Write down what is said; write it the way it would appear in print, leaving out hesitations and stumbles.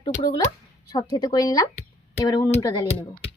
টুকরোগুলো সব থেতো করে নিলাম। এবারে উনুনটা জ্বালিয়ে নেব।